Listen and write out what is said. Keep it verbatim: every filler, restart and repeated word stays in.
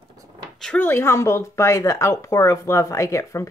Truly humbled by the outpour of love I get from